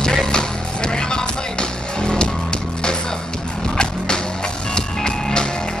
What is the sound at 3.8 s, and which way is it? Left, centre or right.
Skateboard, left.